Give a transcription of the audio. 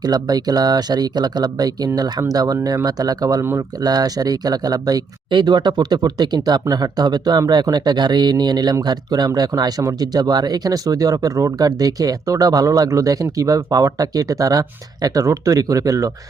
লাব্বাইক লা শারীকা লাকা লাব্বাইক, ইন্নাল হামদা ওয়ান নি'মাতা লাকা ওয়াল মুলক লা শারীকা লাকা লাব্বাইক। এই দোয়াটা পড়তে পড়তে কিন্তু আপনার হাঁটতে হবে। তো আমরা এখন একটা গাড়ি নিয়ে নিলাম, গাড়ি করে আমরা এখন আয়েশা মসজিদ যাবো। আর এখানে সৌদি আরবের রোড গার্ড দেখে এতটা ভালো লাগলো, দেখেন কিভাবে পাওয়ারটা কেটে তারা একটা রোড তৈরি করে ফেললো।